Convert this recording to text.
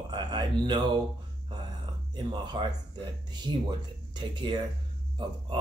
I know in my heart that He would take care of